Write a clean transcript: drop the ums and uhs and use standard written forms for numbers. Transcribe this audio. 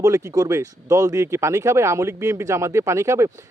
বলে কি করবে? দল দিয়ে কি পানি খাবে? আওয়ামী লীগ, বিএনপি, জামাত দিয়ে পানি খাবে?